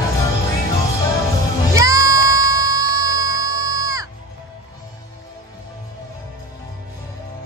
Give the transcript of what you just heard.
Yeah!